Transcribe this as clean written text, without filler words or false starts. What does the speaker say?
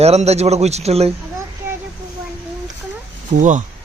വേറെന്താ ഇവിടെ കുഴിച്ചിട്ടുള്ളത്? പൂവാ.